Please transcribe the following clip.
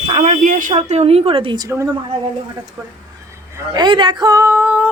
আমার বিয়ের সব তো উনিই করে দিয়েছিল, উনি তো মারা গেল হঠাৎ করে। এই দেখো।